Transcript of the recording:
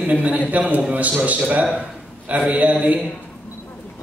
ممن اهتموا بمشروع الشباب الريادي.